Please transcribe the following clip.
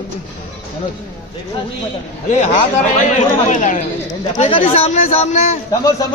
अरे हाथ आ रहे हैं। रेखा जी सामने सामने। समोर.